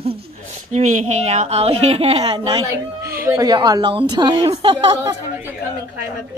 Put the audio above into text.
You mean hang out out here at night? Like, for your alone time? Yes, your alone time, you can come and climb up.